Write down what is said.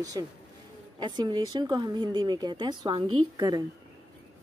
Assimilation को हम हिंदी में कहते हैं स्वांगीकरण।